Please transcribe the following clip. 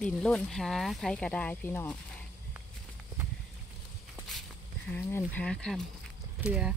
ดิ้นรนหาไผก็ได้พี่น้อง หาเงินหาคำเพื่อ